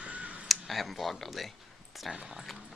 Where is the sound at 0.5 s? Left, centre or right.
Centre.